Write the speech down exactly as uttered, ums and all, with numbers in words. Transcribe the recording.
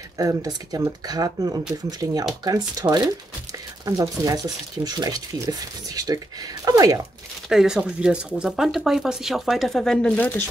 Ähm, das geht ja mit Karten und Briefumschlägen ja auch ganz toll. Ansonsten, ja, ist das System schon echt viel, fünfzig Stück. Aber ja, da ist auch wieder das rosa Band dabei, was ich auch weiter verwende. Ne? Das